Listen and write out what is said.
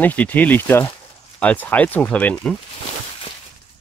Ich die Teelichter als Heizung verwenden.